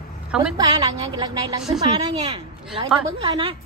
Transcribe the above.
Không biết ba lần, lần này lần thứ ba đó nha. Lại tôi bứng lên á.